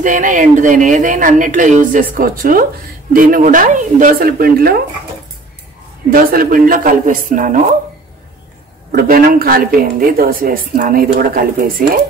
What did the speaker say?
ఏదైనా ఎండుదైనా ఏదైనా అన్నిట్లో యూజ్ చేసుకోవచ్చు. దీన్ని కూడా దోసల పిండిలో కలిపేస్తున్నాను. ఇప్పుడు పెనం కాలిపోయింది, దోశ వేస్తున్నాను. ఇది కూడా కలిపేసి.